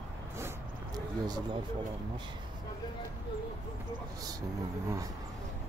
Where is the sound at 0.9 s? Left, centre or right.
Centre.